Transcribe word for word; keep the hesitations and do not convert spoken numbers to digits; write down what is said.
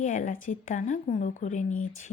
এলাচের দানা গুঁড়ো করে নিয়েছি।